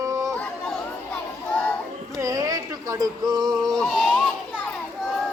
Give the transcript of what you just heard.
Plate కడుక్కో.